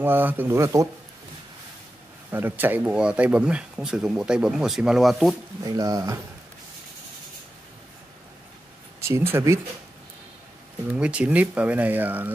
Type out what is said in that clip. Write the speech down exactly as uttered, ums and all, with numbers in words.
Tương đối là tốt. Và được chạy bộ tay bấm này, cũng sử dụng bộ tay bấm của Shimano Altus. Đây là chín speed, tương ứng với chín lít và bên này.